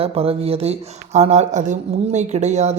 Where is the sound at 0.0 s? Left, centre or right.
Right.